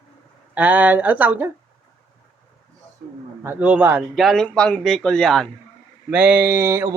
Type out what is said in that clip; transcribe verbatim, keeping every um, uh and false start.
And ano tawag niya? Suman. Luman. Galing pang Bicol yan. May ubo.